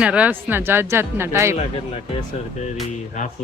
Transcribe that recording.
રસના જાત જાતના ટાઈપ. કેટલા કેટલા કેસર કેરી, હાફૂસ.